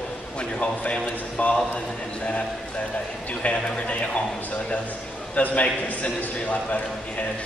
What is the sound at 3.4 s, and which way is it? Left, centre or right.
Speech, left.